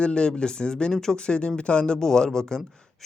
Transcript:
Belirleyebilirsiniz. Benim çok sevdiğim bir tane de bu var. Bakın.